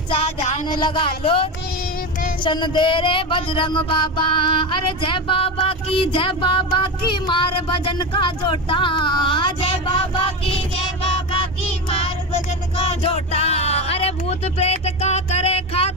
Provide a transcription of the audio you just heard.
ध्यान लगा लो जी, शन दे रे बजरंग बाबा। अरे जय बाबा की जय बाबा की मार भजन का जोटा। जय बाबा की जय बाबा की मार भजन का जोटा। अरे भूत प्रेत का करे।